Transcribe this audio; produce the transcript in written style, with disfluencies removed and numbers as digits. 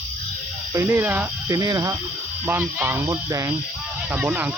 ไปนี่นะฮะที่นี่นะฮะบ้านปางมดแดงตำบลอ่าง